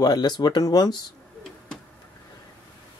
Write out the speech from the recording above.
Wireless button once.